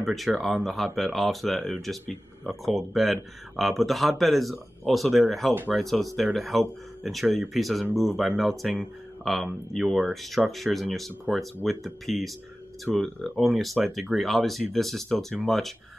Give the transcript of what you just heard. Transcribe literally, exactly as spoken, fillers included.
Temperature on the hotbed off so that it would just be a cold bed. Uh, but the hotbed is also there to help, right? So it's there to help ensure that your piece doesn't move by melting um, your structures and your supports with the piece to only a slight degree. Obviously, this is still too much.